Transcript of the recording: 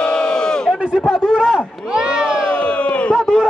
MC Padura! Tá dura!